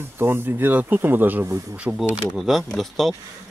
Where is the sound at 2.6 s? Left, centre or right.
Centre.